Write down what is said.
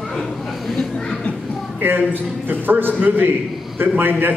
And the first movie that my nephew